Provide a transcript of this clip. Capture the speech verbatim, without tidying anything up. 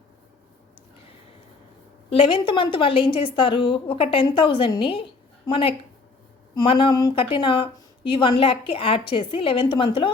Eleventh month వాళ్ళు ఏం చేస్తారు? ఒక టెన్ థౌజండ్ని మన మనం కట్టిన ఈ వన్ ల్యాక్కి యాడ్ చేసి లెవెన్త్ మంత్లో.